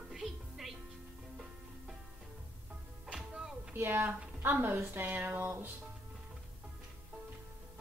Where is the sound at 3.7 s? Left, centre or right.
Right.